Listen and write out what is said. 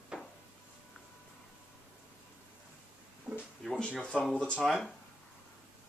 Are you watching your thumb all the time?